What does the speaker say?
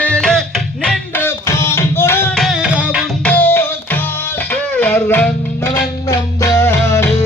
நின்று பாங்குடனே கவுந்தோத்தால். நன்னம் தானே.